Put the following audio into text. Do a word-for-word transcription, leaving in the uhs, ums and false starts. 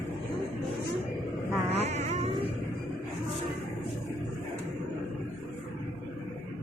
ครับ